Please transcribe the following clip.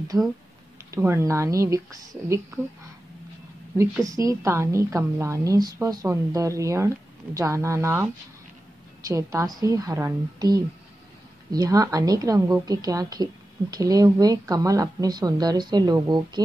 विविधवर्णानि विकसितानि कमलानि स्वसौन्दर्येण जनानां चेतांसि हरन्ति। यहाँ अनेक रंगों के क्या खिले हुए कमल अपने सौंदर्य से लोगों के।